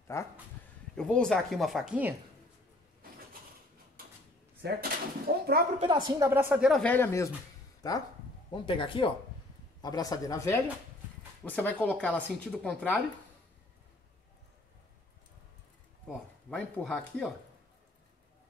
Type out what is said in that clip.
Tá? Eu vou usar aqui uma faquinha, certo? Ou um próprio pedacinho da braçadeira velha mesmo, tá? Vamos pegar aqui, ó, a braçadeira velha. Você vai colocar ela sentido contrário. Ó, vai empurrar aqui, ó.